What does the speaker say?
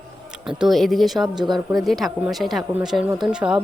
তো এদিকে সব জোগাড় করে দিয়ে ঠাকুরমশাইয়ের মতন সব।